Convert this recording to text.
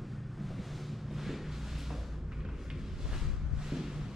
(no speech)